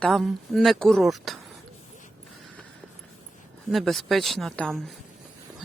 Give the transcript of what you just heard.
Там не курорт. Небезпечно там.